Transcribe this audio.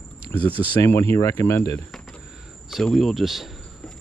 Because it's the same one he recommended. So we will just